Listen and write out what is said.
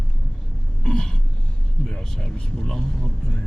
Beyaz servis buradan alıp dönecek.